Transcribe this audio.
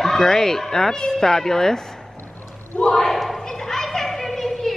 Great, that's fabulous. What? It's ice underneath.